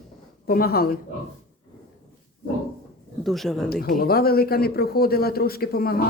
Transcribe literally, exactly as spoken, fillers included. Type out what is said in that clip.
Помагали. Дуже великий. Голова велика не проходила, трошки помагала.